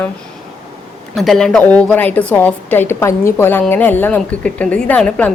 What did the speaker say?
അതല്ലാണ്ട് ഓവറായിട്ട് സോഫ്റ്റായിട്ട് പഞ്ഞി പോലെ അങ്ങനെയല്ല നമുക്ക് കിട്ടേണ്ടത്. ഇതാണ് പ്ലം.